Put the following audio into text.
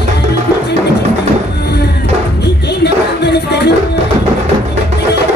నీకైనా.